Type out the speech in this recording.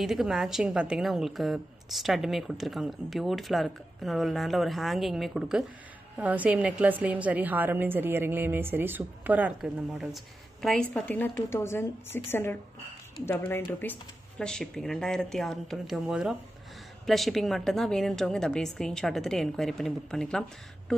இதுக்கு மேட்சிங் பார்த்தீங்கன்னா உங்களுக்கு ஸ்டட்டுமே கொடுத்துருக்காங்க. பியூட்டிஃபுல்லாக இருக்குது. நல்ல ஒரு ஹேங்கிங்குமே கொடுக்கு. சேம் நெக்லஸ்லேயும் சரி, ஹாரம்லேயும் சரி, இயரிங்லேயுமே சரி, சூப்பராக இருக்குது இந்த மாடல்ஸ். ப்ரைஸ் பார்த்தீங்கன்னா 2699 rupees plus shipping. 2699 ரூபா ப்ளஸ் ஷிப்பிங் மட்டும்தான். வேணுன்றவங்க இதை அப்படியே ஸ்க்ரீன்ஷாட் எடுத்துகிட்டு என்கொயரி பண்ணி புக் பண்ணிக்கலாம்.